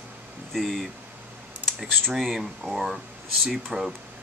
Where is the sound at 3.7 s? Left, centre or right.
Centre.